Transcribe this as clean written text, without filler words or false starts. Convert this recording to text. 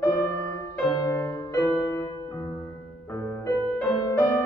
(no speech)